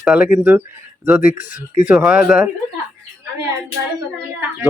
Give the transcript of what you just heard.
তাহলে কিন্তু যদি কিছু হয়ে যায়। আমি একবারে।